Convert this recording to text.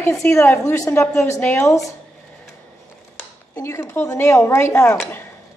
You can see that I've loosened up those nails, and you can pull the nail right out.